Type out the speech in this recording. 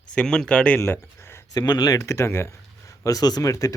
செம்மண் காடே இல்லை, செம்மண்ணெல்லாம் எடுத்துட்டாங்க, வருஷம் வருஷமாக எடுத்துகிட்டு.